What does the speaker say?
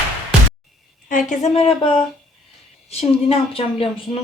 Herkese merhaba. Şimdi ne yapacağım biliyor musunuz?